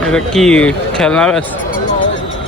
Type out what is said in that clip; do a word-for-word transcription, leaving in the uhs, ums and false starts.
এটা কি খেলনা? ব্যাস।